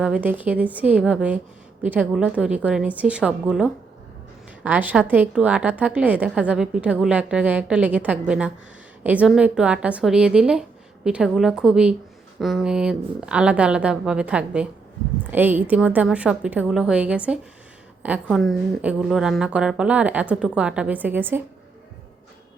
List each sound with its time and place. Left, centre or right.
0.0 s a woman's voice: centre